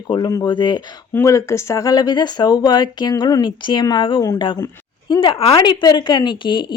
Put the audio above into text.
கொள்ளும்போது உங்களுக்கு சகலவித சௌபாக்கியங்களும் நிச்சயமாக உண்டாகும். இந்த ஆடிப்பெருக்கு அன்னைக்கு.